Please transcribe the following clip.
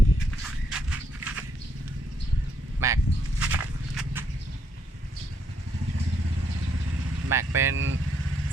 แม็กเป็น